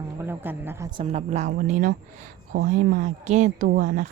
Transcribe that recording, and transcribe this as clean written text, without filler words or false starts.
ก็แล้วกันนะคะสำหรับเราวันนี้เนาะ ขอให้มาแก้ตัวนะคะ